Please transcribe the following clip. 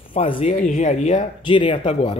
Fazer a engenharia direta agora.